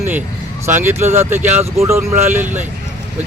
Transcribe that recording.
सांगितलं जातं की आज गोडाऊन मिळालेलं नाही. म्हणजे.